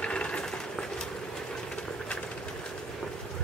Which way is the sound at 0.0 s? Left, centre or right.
Left.